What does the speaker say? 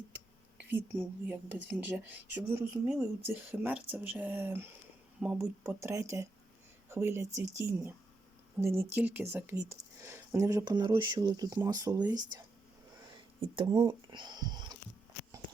Відквітнув, якби він вже. Щоб ви розуміли, у цих химер це вже, мабуть, потретя хвиля цвітіння. Вони не тільки заквітли, вони вже понарощували тут масу листя. І тому.